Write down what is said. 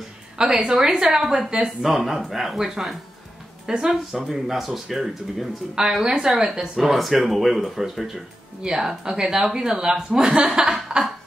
Okay, so we're gonna start off with this. No, not that one. Which one? This one? Something not so scary to begin to. Alright, we're gonna start with this one. We don't want to scare them away with the first picture. Yeah. Okay, that'll be the last one.